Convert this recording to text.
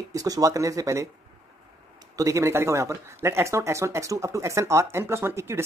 इसको शुरुआत करने से पहले तो देखिए मैंने क्या लिखा हुआ यहाँ पर, let x naught x1 x2 up to xn are n plus 1।